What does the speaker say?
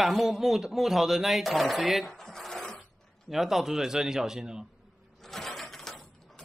把木头的那一桶直接，你要倒土水车，你小心哦。